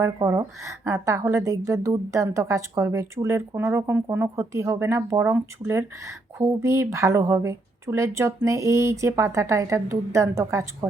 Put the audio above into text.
করো, তাহলে দেখবে দুর্দান্ত কাজ করবে। চুলের কোনো রকম কোনো ক্ষতি হবে না, বরং চুলের খুবই ভালো হবে। চুলের যত্নে এই যে পাতাটা, এটা দুর্দান্ত কাজ করে।